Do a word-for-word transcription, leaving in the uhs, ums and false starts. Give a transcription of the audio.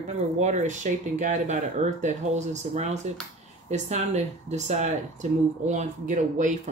Remember, water is shaped and guided by the earth that holds and surrounds it. It's time to decide to move on, get away from.